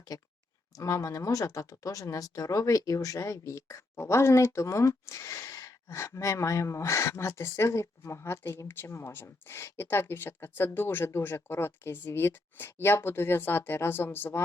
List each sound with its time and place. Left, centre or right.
0.8 s speech: left